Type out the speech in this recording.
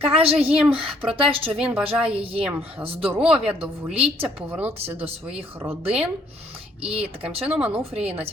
Каже їм про те, що він бажає їм здоров'я, довголіття, повернутися до своїх родин. І таким чином Ануфрій.